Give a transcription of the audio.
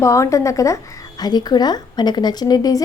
బాగుంటుందా కదా, అది కూడా మనకు నచ్చిన డిజైన్.